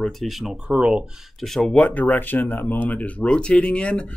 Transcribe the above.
Rotational curl to show what direction that moment is rotating in.